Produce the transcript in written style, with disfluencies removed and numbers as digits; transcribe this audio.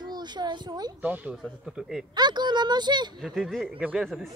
Joue à la souris. Tantôt, ça c'est tantôt. Et Ah, quand on a mangé. Je t'ai dit, Gabriel, ça fait.